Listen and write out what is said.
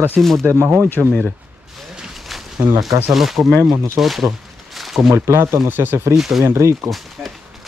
Racimos de majoncho, mire. En la casa los comemos nosotros. Como el plátano se hace frito, bien rico.